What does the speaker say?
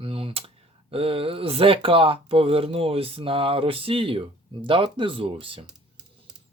ЗК повернулись на Росію? Да от не зовсім.